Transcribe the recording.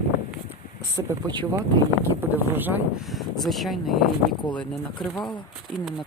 Себе почувати, який буде врожай. Звичайно, я її ніколи не накривала і не.